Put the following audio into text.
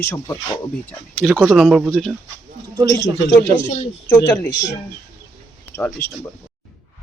সম্পর্ক অভিযানে। এটা কত নম্বর বুথ এটা? 44, 44 নম্বর।